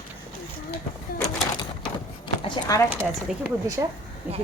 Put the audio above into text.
আচ্ছা, আর একটা আছে, দেখি বুদ্ধিশা। দেখি।